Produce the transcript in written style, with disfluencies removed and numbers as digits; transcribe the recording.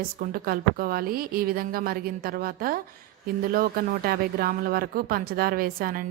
వేసుకుంటూ కలుపుకోవాలి. ఈ విధంగా మరిగిన తర్వాత ఇందులో ఒక 150 గ్రాముల వరకు పంచదార వేసానండి.